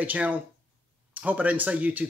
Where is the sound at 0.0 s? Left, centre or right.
Right.